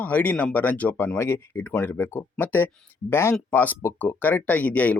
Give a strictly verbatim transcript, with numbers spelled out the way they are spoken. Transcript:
I D ನಂಬರ್ನ ಜೋಪಾನವಾಗಿ ಇಟ್ಕೊಂಡಿರಬೇಕು. ಮತ್ತು ಬ್ಯಾಂಕ್ ಪಾಸ್ಬುಕ್ಕು ಕರೆಕ್ಟಾಗಿ ಇದೆಯಾ ಇಲ್ವಾ.